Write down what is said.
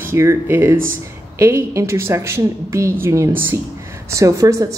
Here is A intersection B union C. So first let's